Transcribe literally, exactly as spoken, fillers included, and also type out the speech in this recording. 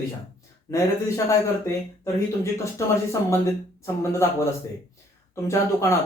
दिशा. नैऋत्य दिशा काय करते, तर ही तुमची कस्टमरशी संबंधित संबंध दाखवत असते. तुमच्या दुकानात.